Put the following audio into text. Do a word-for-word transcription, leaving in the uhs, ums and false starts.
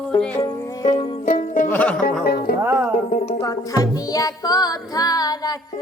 রে। কথা দিয়া কথা রাখ।